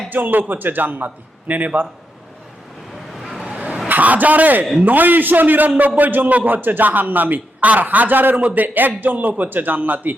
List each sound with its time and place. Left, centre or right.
0.1 s a man's voice: right
3.2 s vehicle: centre
3.5 s vehicle: right
3.8 s a man's voice: right